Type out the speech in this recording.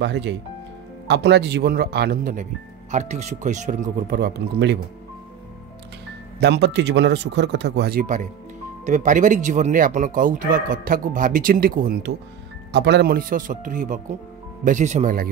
ବାହାରେ ଯାଇ ଆପଣ ଆଜି ଜୀବନର ଆନନ୍ଦ ନେବେ। ଆର୍ଥିକ ସୁଖ ଈଶ୍ୱରଙ୍କ କୃପାରୁ ଆପଣଙ୍କୁ ମିଳିବ। ଦାମ୍ପତ୍ୟ ଜୀବନର ସୁଖର କଥା କୁହାଯାଇପାରେ। ତେବେ ପାରିବାରିକ ଜୀବନରେ ଆପଣ କହୁଥିବା କଥାକୁ ଭାବିଚିନ୍ତି କୁହନ୍ତୁ। ଆପଣାର ମଣିଷ ଶତ୍ରୁ ହେବାକୁ ବେଶୀ ସମୟ ଲାଗିବ।